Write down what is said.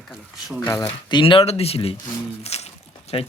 Colour তিনটা order দিছিলি?